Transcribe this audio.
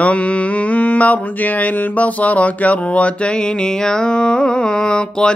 ثم ارجع البصر كرتين ينقلب.